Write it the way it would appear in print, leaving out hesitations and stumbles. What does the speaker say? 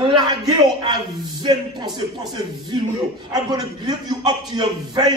Lage w a vain panse, panse vil ou yo. I'm going to give you up to your vain.